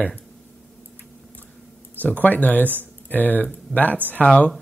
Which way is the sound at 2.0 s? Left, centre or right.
Left.